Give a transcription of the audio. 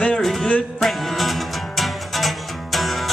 Very good friend.